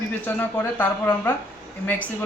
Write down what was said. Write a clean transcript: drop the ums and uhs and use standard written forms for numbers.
বিবেচনা করে তারপর আমরা এই ম্যাক্সিগুলো।